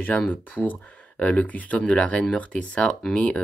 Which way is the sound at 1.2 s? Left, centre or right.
Left.